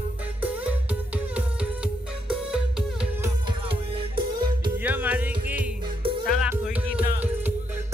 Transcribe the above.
Iya, mari iki. Salah go iki tok.